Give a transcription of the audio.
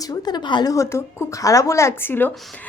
তাহলে ভালো হতো। খুব খারাপও লাগছিল।